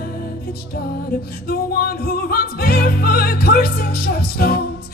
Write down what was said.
Savage daughter, the one who runs barefoot, cursing sharp stones.